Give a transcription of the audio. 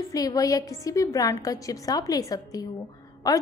Flavour या किसी भी ब्रांड का चिप्स आप ले सकते हो। और।